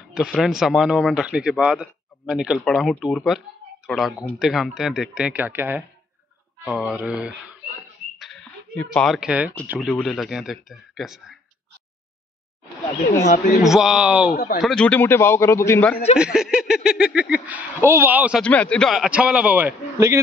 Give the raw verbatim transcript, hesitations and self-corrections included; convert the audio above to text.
तो फ्रेंड सामान वामान रखने के बाद अब मैं निकल पड़ा हूँ टूर पर। थोड़ा घूमते घामते हैं, देखते हैं क्या क्या है। और ये पार्क है, कुछ झूले वूले लगे हैं, देखते हैं कैसा है। वाओ, थोड़े झूठे मूठे वाओ करो दो तीन बार। ओ वाओ, सच में तो अच्छा वाला वाओ है, लेकिन।